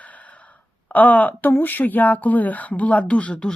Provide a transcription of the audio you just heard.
Тому що я, коли була дуже-дуже